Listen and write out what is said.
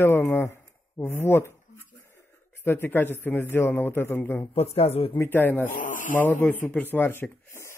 Сделано. Вот. Кстати, качественно сделано. Вот это подсказывает Митяй наш молодой суперсварщик.